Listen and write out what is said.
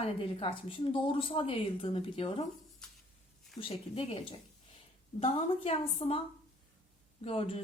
Delik açmışım. Doğrusal yayıldığını biliyorum. Bu şekilde gelecek. Dağınık yansıma gördüğünüz.